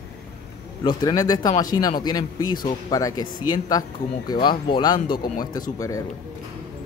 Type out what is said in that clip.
Los trenes de esta máquina no tienen piso para que sientas como que vas volando como este superhéroe.